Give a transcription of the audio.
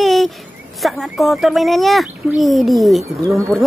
Sangat kotor mainannya. Widih, ini lumpurnya.